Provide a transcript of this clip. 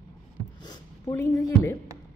പുളിയിഞ്ചിയിൽ.